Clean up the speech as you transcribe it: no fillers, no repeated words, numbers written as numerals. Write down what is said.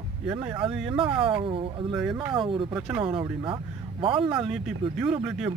என்ன அது என்ன அதில் என்ன ஒரு பிரச்சனை வரும் அப்படின்னா, வாழ்நாள் நீட்டிப்பு, டியூரபிலிட்டி.